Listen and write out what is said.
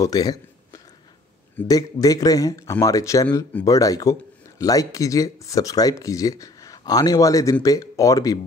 होते हैं। देख रहे हैं हमारे चैनल बर्ड आई को, लाइक कीजिए, सब्सक्राइब कीजिए। आने वाले दिन पे और भी।